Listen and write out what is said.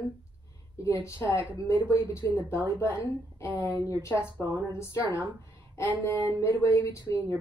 You're going to check midway between the belly button and your chest bone or the sternum, and then midway between your